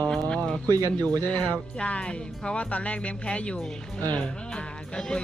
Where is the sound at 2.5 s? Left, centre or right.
Left.